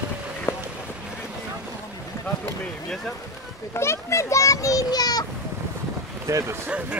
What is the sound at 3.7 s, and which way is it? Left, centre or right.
A child's voice, left.